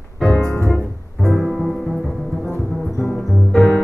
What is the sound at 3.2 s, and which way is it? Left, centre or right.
Music, centre.